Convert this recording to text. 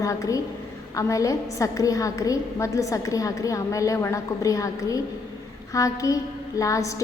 ಹಾಕಿರಿ. ಆಮೇಲೆ ಸಕ್ರೆ ಹಾಕಿರಿ. ಮೊದ್ಲು ಸಕ್ರೆ ಹಾಕಿರಿ, ಆಮೇಲೆ ಒಣ ಕೊಬ್ಬರಿ ಹಾಕಿರಿ. ಹಾಕಿ ಲಾಸ್ಟ್.